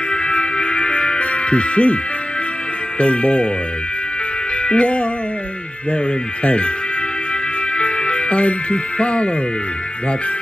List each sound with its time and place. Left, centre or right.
0.1 s music: left
3.0 s speech: left
4.6 s speech: left
6.4 s speech: left
7.7 s music: left